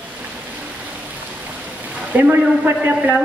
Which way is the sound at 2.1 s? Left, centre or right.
Right.